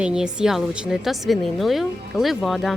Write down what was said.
З яловичиною та свининою левада.